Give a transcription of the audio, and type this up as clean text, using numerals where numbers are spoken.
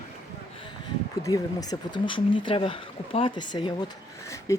Подивимося, тому що мені треба купатися. Я.